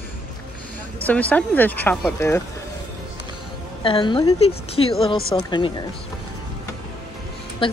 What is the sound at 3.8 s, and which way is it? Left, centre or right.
A woman's voice, centre.